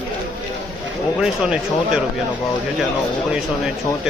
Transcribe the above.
1976 રૂપિયાનો ભાવ છે તેનો, 1976.